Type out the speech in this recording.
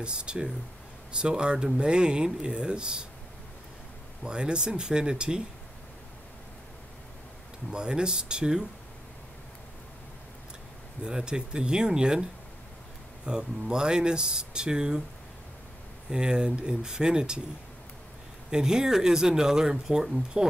2. So our domain is minus infinity to minus 2. Then I take the union of minus 2 and infinity. And here is another important point.